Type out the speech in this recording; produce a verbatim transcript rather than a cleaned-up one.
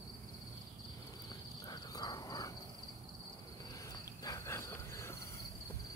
Got the car.